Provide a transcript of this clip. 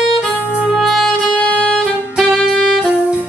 (no speech)